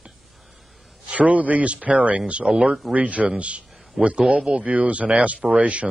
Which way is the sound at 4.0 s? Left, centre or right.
Right.